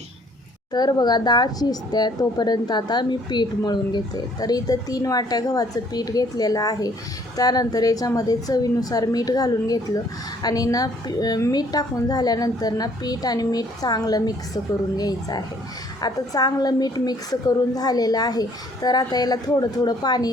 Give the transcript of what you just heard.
तर बघा, डाळ शिजते तोपर्यंत आता मी पीठ मळून घेते. तर इथं 3 वाट्या गव्हाचं पीठ घेतलेलं आहे. त्यानंतर याच्यामध्ये चवीनुसार मीठ घालून घेतलं आणि ना मीठ टाकून झाल्यानंतर ना पीठ आणि मीठ चांगलं मिक्स करून घ्यायचं आहे. आता चांगलं मीठ मिक्स करून झालेलं आहे. तर आता याला थोडं थोडं पाणी.